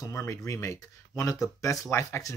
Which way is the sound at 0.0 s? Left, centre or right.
Left.